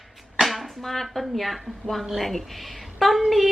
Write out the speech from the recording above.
รักมากต้นเนี้ยวางแรงอีกต้นนี้